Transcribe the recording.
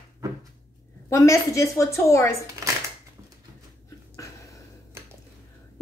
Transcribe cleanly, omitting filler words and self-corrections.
What messages for Taurus?